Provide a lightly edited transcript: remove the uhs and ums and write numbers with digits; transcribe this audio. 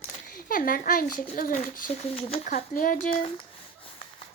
Hemen aynı şekilde az önceki şekil gibi katlayacağım.